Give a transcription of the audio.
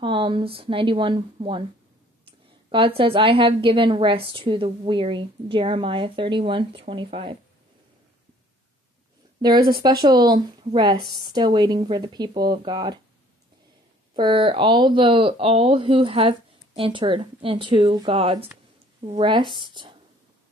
Psalms 91:1. God says, I have given rest to the weary. Jeremiah 31:25. There is a special rest still waiting for the people of God. For all who have entered into God's rest.